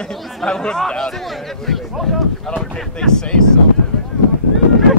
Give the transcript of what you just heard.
I wouldn't doubt it. I don't care if they say something.